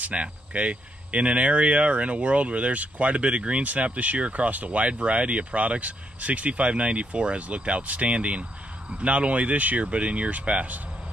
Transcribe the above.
Snap, okay? In an area or in a world where there's quite a bit of GreenSnap this year across a wide variety of products, 6594 has looked outstanding, not only this year, but in years past.